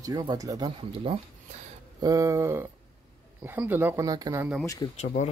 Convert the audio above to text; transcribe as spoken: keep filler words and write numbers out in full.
بعد الأذان الحمد لله. أه الحمد لله قلنا كان عندنا مشكل شبر.